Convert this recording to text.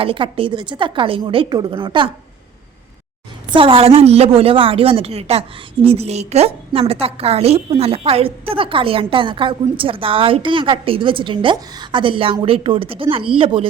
Cut ചെയ്ത് വെച്ച തക്കാളിയും കൂടെ ഇട്ട് കൊടുക്കണം കേട്ടോ. സവാള നല്ലപോലെ വാടി വന്നിട്ടുണ്ട് കേട്ടോ. ഇനി ഇതിലേക്ക് നമ്മുടെ തക്കാളി, നല്ല പഴുത്ത തക്കാളിയാണ് കേട്ടോ, ചെറുതായിട്ട് ഞാൻ കട്ട് ചെയ്ത് വെച്ചിട്ടുണ്ട്. അതെല്ലാം കൂടെ ഇട്ട് കൊടുത്തിട്ട് നല്ലപോലെ.